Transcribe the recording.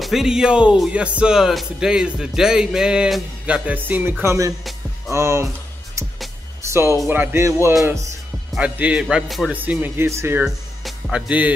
Video, yes sir. Today is the day, man. Got that cement coming. So what I did was, right before the cement gets here, I did.